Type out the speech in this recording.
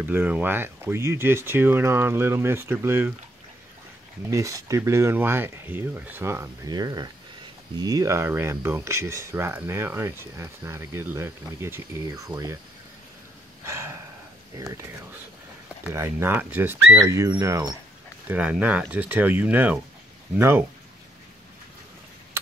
Blue and white. Were you just chewing on little Mr. Blue? Mr. Blue and White? You are something. You are rambunctious right now, aren't you? That's not a good look. Let me get your ear for you. Airedales. Did I not just tell you no? Did I not just tell you no? No.